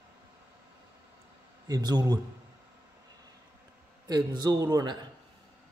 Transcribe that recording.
Êm du luôn. Êm du luôn ạ.